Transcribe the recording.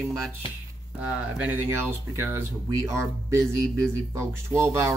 Much of anything else because we are busy, busy folks. 12-hour.